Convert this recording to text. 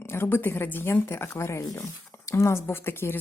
Робити градієнти аквареллю. У нас був такий